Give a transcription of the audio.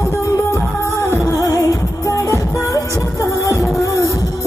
തുമ്പുമായി കടൽ കാഴ്ച കാണാം.